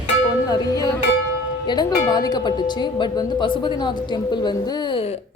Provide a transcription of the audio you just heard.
அப்போ வந்து நிறைய இடங்கள் பாதிக்கப்பட்டுச்சு. பட் வந்து பசுபதிநாத் டெம்பிள் வந்து.